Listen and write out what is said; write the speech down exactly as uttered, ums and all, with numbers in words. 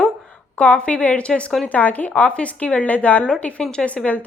Coffee వేడి చేసుకొని తాగి ఆఫీస్కి వెళ్ళే దారిలో టిఫిన్ చేసి వెళ్తాను.